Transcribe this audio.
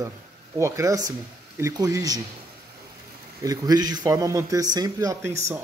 ou acréscimo, ele corrige. Ele corrige de forma a manter sempre a tensão,